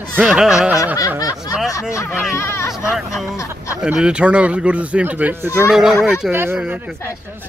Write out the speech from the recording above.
Smart move, honey. Smart move. And did it turn out as good as it seemed to be? It turned out all right. Yeah, okay.